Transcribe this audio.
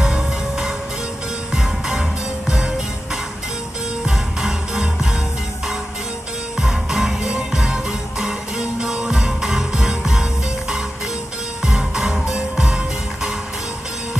(no speech)